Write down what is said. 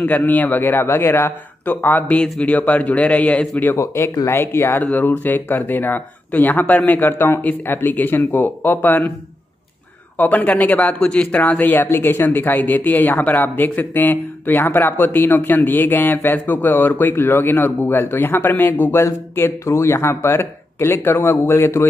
करनी है वगैरह वगैरह। तो आप भी इस वीडियो पर जुड़े रहिए, इस वीडियो को एक लाइक यार ज़रूर से कर देना। तो यहाँ पर मैं करता हूँ इस एप्लीकेशन को ओपन। ओपन करने के बाद कुछ इस तरह से ये एप्लीकेशन दिखाई देती है, यहाँ पर आप देख सकते हैं। तो यहाँ पर आपको तीन ऑप्शन दिए गए हैं, फेसबुक और क्विक लॉगिन और गूगल। तो यहाँ पर मैं गूगल के थ्रू यहाँ पर क्लिक करूँगा, गूगल के थ्रू।